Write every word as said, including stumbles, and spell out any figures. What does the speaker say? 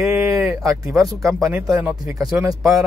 Activar su campanita de notificaciones para